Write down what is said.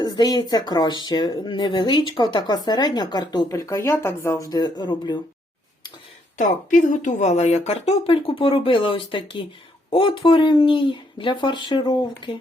Здається, краще. Невеличка, така середня картопелька. Я так завжди роблю. Так, підготувала я картопельку, поробила ось такі отвори в ній для фаршировки.